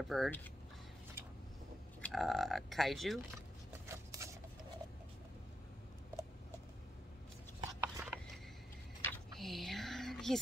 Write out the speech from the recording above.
Bird. Kaiju. And he's